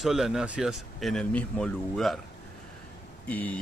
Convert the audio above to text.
Solanáceas en el mismo lugar. Y